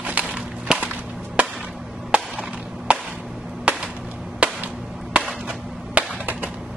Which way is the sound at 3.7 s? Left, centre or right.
Right.